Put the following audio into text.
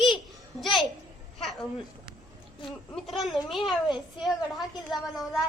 की जय. मित्रांनो, मी ह्यावेळेस सिंहगड हा किल्ला बनवला.